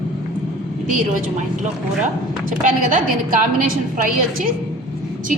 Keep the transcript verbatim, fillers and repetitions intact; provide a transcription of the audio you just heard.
ఇది ఈరోజు మా ఇంట్లో కూర. చెప్పాను కదా, దీని కాంబినేషన్ ఫ్రై వచ్చి.